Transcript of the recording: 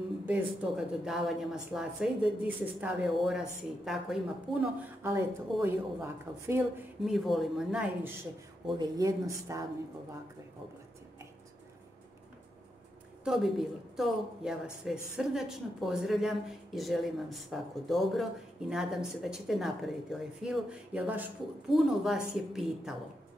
Bez toga dodavanja maslaca i di se stave orasi i tako, ima puno, ali eto, ovo je ovakav fil. Mi volimo najviše ove jednostavne ovakve oblatine. Eto. To bi bilo to. Ja vas sve srdačno pozdravljam i želim vam svako dobro i nadam se da ćete napraviti ovaj fil, jer puno vas je pitalo.